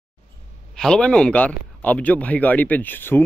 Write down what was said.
Hello भाई, मैं ओमकार। अब जो भाई गाड़ी पे।